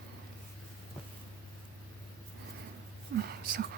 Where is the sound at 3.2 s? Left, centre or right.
Right.